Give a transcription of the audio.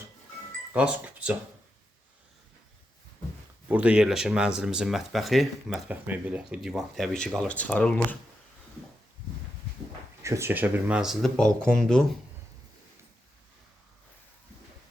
Qaz kupça. Burada yerləşir mənzilimizin mətbəxi. Mətbəx mebeli, bu divan təbii ki qalır, çıxarılmır. Köç yaşa bir mənzildir, balkondur.